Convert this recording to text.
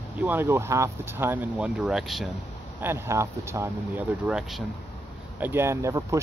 You want to go half the time in one direction and half the time in the other direction. Again, never push.